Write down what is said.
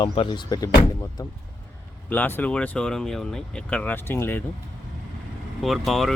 Bumper తీసి పెట్టి బండి మొత్తం గ్లాసులు కూడా షోరూమ్ ఉన్నాయి, ఎక్కడ రస్టింగ్ లేదు. 4 పవర్.